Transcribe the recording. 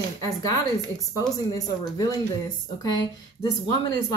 As God is exposing this or revealing this, okay, this woman is